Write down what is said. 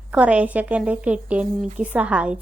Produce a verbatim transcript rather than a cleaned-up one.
കുറേശ്ശൊക്കെ എന്റെ കെട്ടിയവൻ എനിക്ക് സഹായിച്ചു.